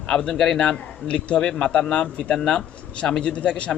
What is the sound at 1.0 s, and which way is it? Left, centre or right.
A man's voice, left.